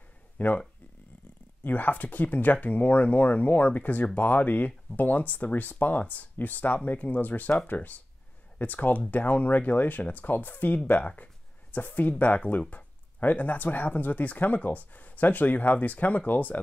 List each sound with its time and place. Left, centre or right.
0.4 s speech: left
1.6 s speech: left